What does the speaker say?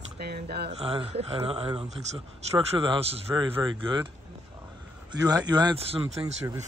Stand up. I don't think so. Structure of the house is very, very good. You had some things here before.